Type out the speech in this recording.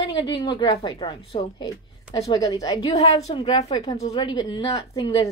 Planning on doing more graphite drawings, so hey, that's why I got these. I do have some graphite pencils ready, but nothing this